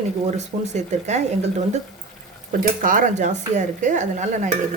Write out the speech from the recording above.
இன்றைக்கி ஒரு ஸ்பூன் சேர்த்துருக்கேன். எங்களது வந்து கொஞ்சம் காரம் ஜாஸ்தியாக இருக்குது, அதனால் நான் இன்றைக்கி.